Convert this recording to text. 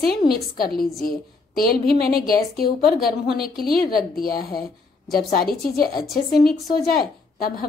से मिक्स कर लीजिए। तेल भी मैंने गैस के ऊपर गर्म होने के लिए रख दिया है। जब सारी चीजें अच्छे से मिक्स हो जाए तब हम।